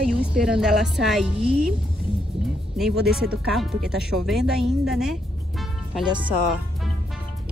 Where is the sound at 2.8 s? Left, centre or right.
Centre.